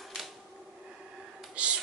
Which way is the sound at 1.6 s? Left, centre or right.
Right.